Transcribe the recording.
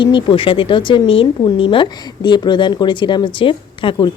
প্রসাদ, এটা হচ্ছে মেন পূর্ণিমার দিয়ে প্রদান করেছিলাম হচ্ছে ঠাকুরকে।